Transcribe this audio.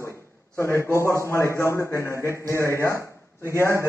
So let's go for small example, you can get clear idea. So here